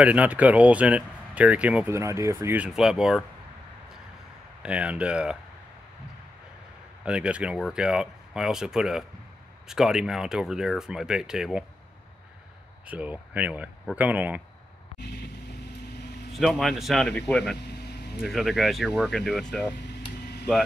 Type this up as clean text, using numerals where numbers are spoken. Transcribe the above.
Decided not to cut holes in it. Terry came up with an idea for using flat bar, and I think that's going to work out. I also put a Scotty mount over there for my bait table. So anyway, we're coming along. So don't mind the sound of equipment. There's other guys here working, doing stuff. But